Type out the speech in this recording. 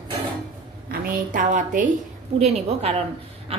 আমি এই তাওয়াতেই পুড়ে নিব, কারণ।